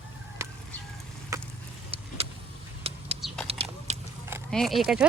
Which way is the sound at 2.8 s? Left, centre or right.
Centre.